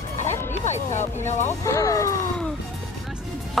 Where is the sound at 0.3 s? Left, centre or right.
Left.